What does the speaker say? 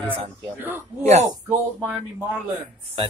On the field. Whoa, yeah. Gold Miami Marlins. But